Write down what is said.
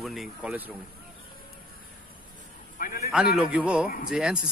Ni college rokni. Ani logi o je NCC.